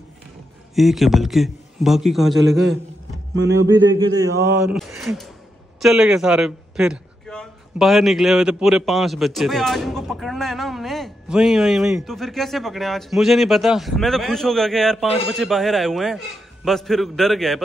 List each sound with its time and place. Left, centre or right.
0.7 s a man's voice: centre
3.3 s speech: right
4.4 s a man's voice: centre